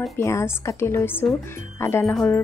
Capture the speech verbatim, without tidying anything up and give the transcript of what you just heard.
মই পিঁয়াজ কাটি লৈছোঁ, আদা নহৰুৰ।